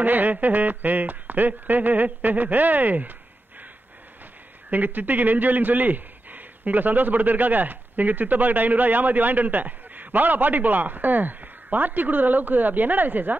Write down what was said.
எங்க சித்திக்கு நெஞ்சு வலின்னு சொல்லி உங்களை சந்தோஷப்படுத்துறதுக்காக எங்க சித்தப்பா கிட்ட 500 ரூபாய் ஏமாத்தி வாங்கிட்டு வந்துட்டேன். வாங்கடா பார்ட்டிக்கு போலாம். பார்ட்டி கொடுக்குற அளவுக்கு அப்படி என்னடா விசேஷம்?